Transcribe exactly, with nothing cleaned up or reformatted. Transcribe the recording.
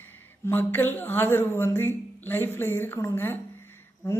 மக்கள் ஆதரவு வந்து லைஃப்பில் இருக்கணுங்க.